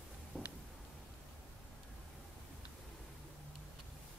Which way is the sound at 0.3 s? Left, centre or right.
Right.